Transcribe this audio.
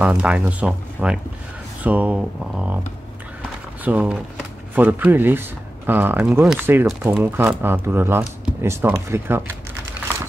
Dinosaur, right? So for the pre-release, I'm going to save the promo card to the last. It's not a flip card.